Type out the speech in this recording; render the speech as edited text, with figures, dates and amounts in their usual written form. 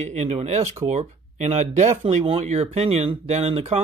into an S-Corp, and I definitely want your opinion down in the comments.